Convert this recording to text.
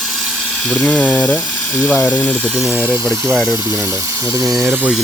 ഇവിടുന്ന് നേരെ ഈ വയറിങ്ങനെ എടുത്തിട്ട് നേരെ ഇവിടേക്ക് വയറ് എടുപ്പിക്കുന്നുണ്ടോ, എന്നിട്ട് നേരെ പോയി.